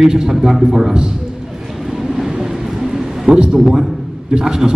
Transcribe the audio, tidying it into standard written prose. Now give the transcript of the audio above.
Have gone before us. What is the one? There's actually no.